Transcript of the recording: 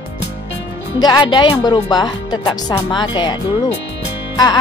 Nggak ada yang berubah, tetap sama kayak dulu.